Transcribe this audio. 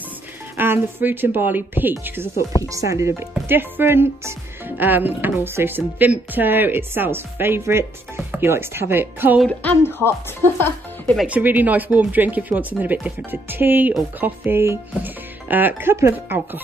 And the fruit and barley peach, because I thought peach sounded a bit different. And also some Vimto, it's Sal's favourite. He likes to have it cold and hot. It makes a really nice warm drink if you want something a bit different to tea or coffee. A couple of alcohol.